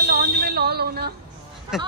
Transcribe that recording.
Lounge में lol होना।